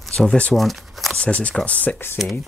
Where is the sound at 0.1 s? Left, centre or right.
Centre.